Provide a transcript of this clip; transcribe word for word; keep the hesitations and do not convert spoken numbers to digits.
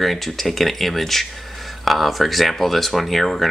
Going to take an image. Uh, for example, this one here, we're going